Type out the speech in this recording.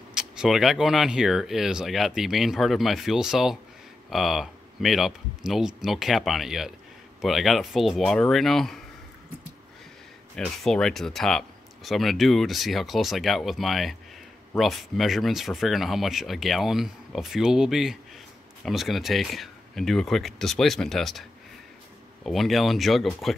So what I got going on here is I got the main part of my fuel cell made up. No cap on it yet, but I got it full of water right now, and it's full right to the top. So I'm going to do to see how close I got with my rough measurements for figuring out how much a gallon of fuel will be. I'm just going to take and do a quick displacement test. A 1 gallon jug of quick.